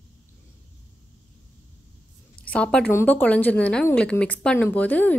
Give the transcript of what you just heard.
சாப்பாடு ரொம்ப குழஞ்சிருந்ததுன்னா உங்களுக்கு மிக்ஸ் பண்ணும்போது